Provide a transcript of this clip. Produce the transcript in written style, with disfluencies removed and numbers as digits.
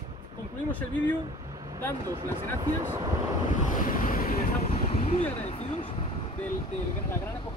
Concluimos el vídeo dándoos las gracias y estamos muy agradecidos de la gran acogida.